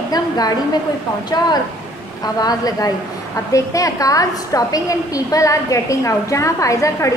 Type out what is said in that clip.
एकदम गाड़ी में कोई पहुंचा और आवाज़ लगाई। अब देखते हैं, car stopping and people are getting out। जहाँ फायजा खड़ी।